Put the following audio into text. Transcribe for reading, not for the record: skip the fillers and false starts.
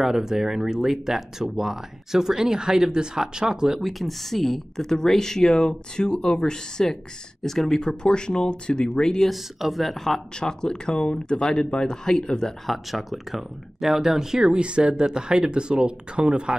Out of there and relate that to y. So for any height of this hot chocolate, we can see that the ratio 2 over 6 is going to be proportional to the radius of that hot chocolate cone divided by the height of that hot chocolate cone. Now down here we said that the height of this little cone of hot